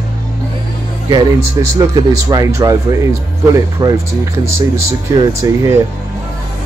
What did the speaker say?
Getting into this, look at this Range Rover, it is bulletproof, so you can see the security here.